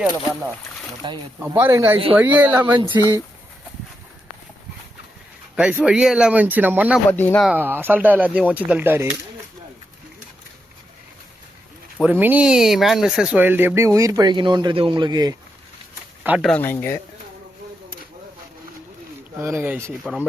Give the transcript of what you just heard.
பாருங்க கைஸ், வழியே இல்லாம இருந்துச்சு கைஸ், வழியே இல்லாம இருந்துச்சு. நம்ம அண்ணா பார்த்தீங்கன்னா அசால்ட்டா எல்லாத்தையும் வச்சு தள்ளிட்டாரு. ஒரு mini man versus wild எப்படி உயிர் பிழைக்கணுன்றது உங்களுக்கு காட்டுறாங்க இங்கே. கைஸ், இப்போ நம்ம.